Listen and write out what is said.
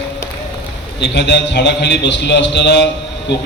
एखाद्या झाडाखाली बसलो असताना.